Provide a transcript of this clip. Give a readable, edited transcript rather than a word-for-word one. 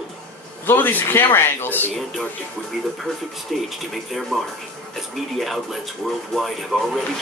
Look at these camera angles. That the Antarctic would be the perfect stage to make their mark, as media outlets worldwide have already.